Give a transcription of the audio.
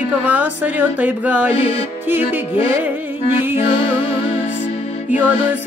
Pavasario taip gali tik genijus. Juodus.